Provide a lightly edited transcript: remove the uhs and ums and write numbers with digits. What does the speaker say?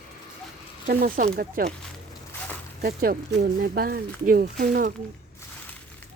จะมาส่องกระจก กระจกอยู่ในบ้าน อยู่ข้างนอกนี่